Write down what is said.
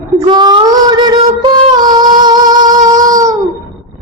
গৌর রূপ।